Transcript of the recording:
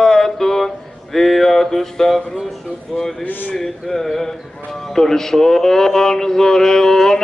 Δια του σταυρού σου πολίτευμα. Των σών δωρεών.